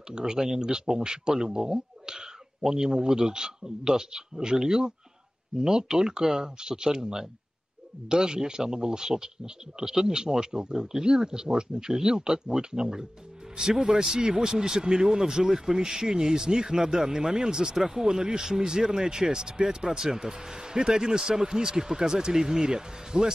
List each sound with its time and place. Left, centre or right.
0.1 s speech: right
18.0 s speech: right